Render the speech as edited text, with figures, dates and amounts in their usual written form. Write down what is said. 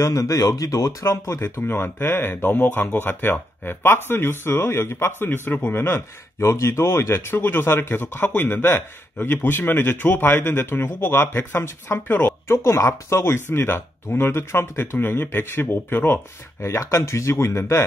되었는데 여기도 트럼프 대통령한테 넘어간 것 같아요. 팍스 뉴스, 여기 팍스 뉴스를 보면은 여기도 이제 출구 조사를 계속 하고 있는데 여기 보시면 이제 조 바이든 대통령 후보가 133표로 조금 앞서고 있습니다. 도널드 트럼프 대통령이 115표로 약간 뒤지고 있는데.